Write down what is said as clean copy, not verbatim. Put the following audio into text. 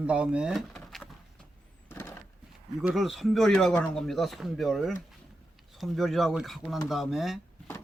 다음에 이거를 선별이라고 하는 겁니다. 선별이라고 하고 난 다음에.